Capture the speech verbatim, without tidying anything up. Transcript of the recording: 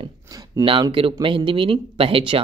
Noun के रूप में हिंदी मीनिंग पहचान।